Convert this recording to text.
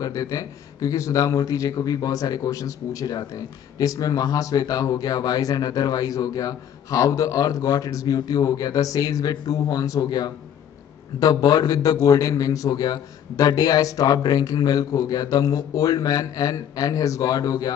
कर देते हैं, क्योंकि सुधा मूर्ति जी को भी बहुत सारे क्वेश्चंस पूछे जाते हैं, जिसमें महाश्वेता हो गया, wise and otherwise हो गया, how the earth got its beauty हो गया, the sage with two horns हो गया, the bird with the golden wings हो गया, the day I stop drinking milk हो गया, the old man and his God हो गया।